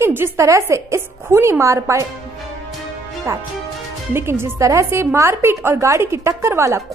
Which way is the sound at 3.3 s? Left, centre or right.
Right.